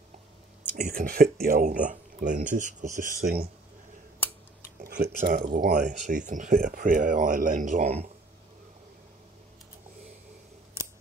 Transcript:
You can fit the older lenses because this thing flips out of the way, so you can fit a pre-AI lens on.